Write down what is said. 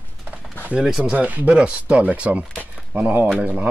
Det är liksom så här bröst då liksom. Man har liksom.